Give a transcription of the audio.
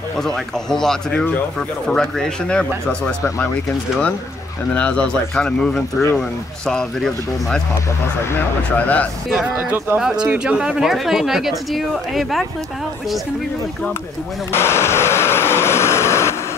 Wasn't like a whole lot to do for recreation there, but that's what I spent my weekends doing. And then as I was like kind of moving through and saw a video of the Golden Knights pop up, I was like, man, I'm gonna try that. We are about to jump out of an airplane and I get to do a backflip out, which is gonna be really cool.